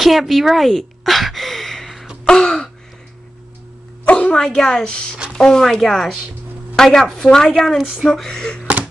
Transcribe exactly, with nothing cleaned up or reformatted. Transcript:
Can't be right. Oh, oh my gosh. Oh my gosh. I got Flygon and Snow.